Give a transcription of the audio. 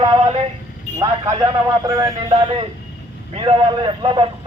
రావాలి, నా ఖజానా మాత్రమే నిండాలి, బీద వాళ్ళు ఎట్లా బతుకుతారు?